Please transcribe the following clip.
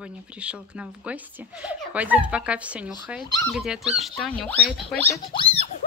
Сегодня пришел к нам в гости. Ходит, пока все нюхает. Где тут что? Нюхает, ходит.